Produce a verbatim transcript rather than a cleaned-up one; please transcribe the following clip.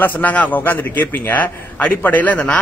சொன்னாங்க, அவங்க உட்காந்துட்டு கேட்பீங்க. அடிப்படையில இந்த.